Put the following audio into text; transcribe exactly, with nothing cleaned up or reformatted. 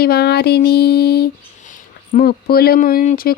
వారిని. ముప్పులు ముంచు.